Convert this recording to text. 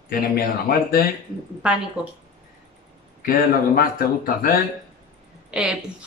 ¿Tienes miedo a la muerte? Pánico. ¿Qué es lo que más te gusta hacer?